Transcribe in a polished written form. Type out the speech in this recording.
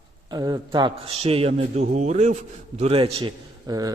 Так, ще я не договорив. До речі,